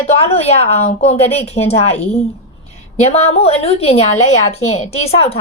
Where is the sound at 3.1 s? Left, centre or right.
Left.